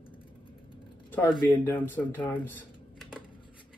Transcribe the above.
It's hard being dumb sometimes.